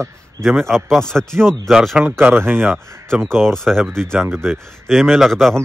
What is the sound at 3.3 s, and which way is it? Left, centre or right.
Speech, centre.